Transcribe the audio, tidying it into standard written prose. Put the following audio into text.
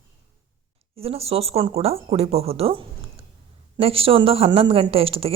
ಇದನ್ನು ಸೋಸ್ಕೊಂಡು ಕೂಡ ಕುಡಿಬಹುದು. ನೆಕ್ಸ್ಟ್ ಒಂದು 11 ಗಂಟೆ ಅಷ್ಟೊತ್ತಿಗೆ.